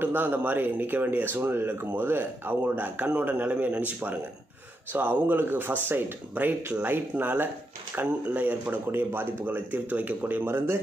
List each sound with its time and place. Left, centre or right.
0.0 s speech: right